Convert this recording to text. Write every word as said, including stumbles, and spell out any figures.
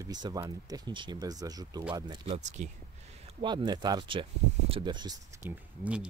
Serwisowany technicznie bez zarzutu, ładne klocki, ładne tarcze, przede wszystkim nigdzie.